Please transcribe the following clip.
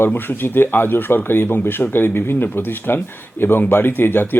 কর্মসূচিতে আজও সরকারি এবং বেসরকারি বিভিন্ন প্রতিষ্ঠান এবং বাড়িতে জাতীয়।